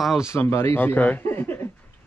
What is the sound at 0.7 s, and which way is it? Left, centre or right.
Speech, left.